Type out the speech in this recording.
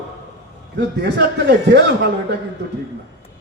কিন্তু দেশের থেকে জেল ভালো, এটা কিন্তু ঠিক না।